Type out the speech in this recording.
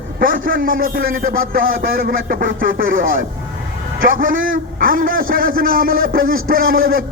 ধর্ষণ মামলা তুলে নিতে বাধ্য হয় বা এরকম একটা পরিস্থিতি তৈরি হয়। যখনই আমরা শেখ হাসিনা আমলে, ফ্যাসিস্টের আমলে।